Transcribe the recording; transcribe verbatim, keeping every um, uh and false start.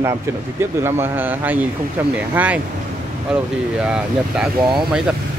Làm chuyển động trực tiếp từ năm hai nghìn không trăm lẻ hai. Bắt đầu thì Nhật đã có máy giặt.